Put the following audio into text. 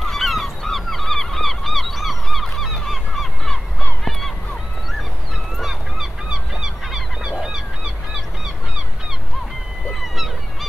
(no speech)